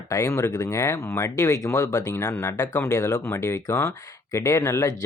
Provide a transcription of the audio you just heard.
Time இருக்குதுங்க. மடி வைக்கும்போது பார்த்தீங்கன்னா நடக்க முடியாத அளவுக்கு மடி வைக்கும். கெடேர் நல்லா.